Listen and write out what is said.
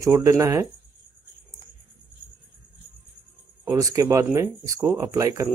निचोड़ लेना है और उसके बाद में इसको अप्लाई करना।